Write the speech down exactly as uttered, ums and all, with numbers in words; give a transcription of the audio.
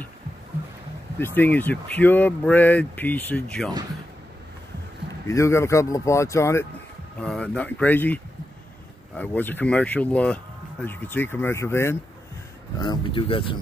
This thing is a purebred piece of junk. You do got a couple of parts on it. Uh, nothing crazy. Uh, it was a commercial, uh, as you can see, commercial van. Uh, we do got some.